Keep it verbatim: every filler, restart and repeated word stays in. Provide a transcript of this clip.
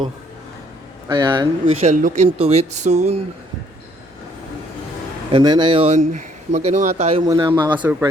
Ayan, we shall look into it soon. And then ayun, mag-ano nga tayo muna mga ka-surprise.